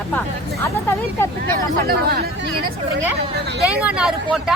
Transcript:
அதை தவிர்க்கிறதுக்கு என்ன பண்ணலாம்? நீங்க என்ன சொல்றீங்க? தேங்காய் நார் போட்டா.